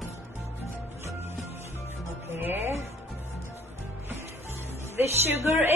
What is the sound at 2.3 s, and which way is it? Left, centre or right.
Speech, right.